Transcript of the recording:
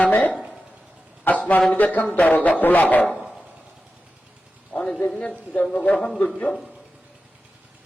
আসমানর মধ্যে এক্কান দরজা খোলা হয়। অনে যেদিনে জন্মগ্রহণ গইজ্জন,